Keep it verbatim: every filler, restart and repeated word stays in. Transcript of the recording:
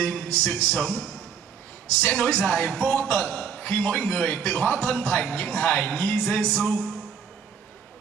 Sự sống sẽ nối dài vô tận khi mỗi người tự hóa thân thành những hài nhi Giêsu.